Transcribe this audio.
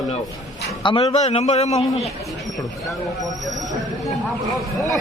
આ મયુરભાઈ, નંબર એમાં હું?